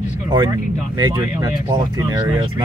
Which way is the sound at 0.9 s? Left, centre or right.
Centre.